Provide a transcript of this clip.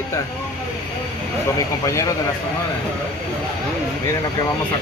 Con mis compañeros de la Sonora. Miren lo que vamos a